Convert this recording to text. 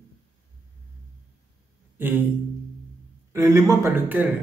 Et l'élément par lequel